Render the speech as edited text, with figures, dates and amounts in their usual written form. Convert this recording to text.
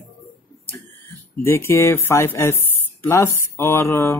देखिए 5S plus और।